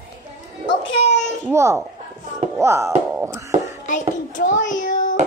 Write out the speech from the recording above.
Okay. Whoa. Whoa. I enjoy you.